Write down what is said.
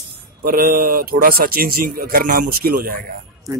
पर थोड़ा सा चेंजिंग करना मुश्किल हो जाएगा।